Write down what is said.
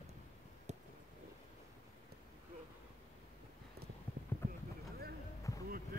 Gut.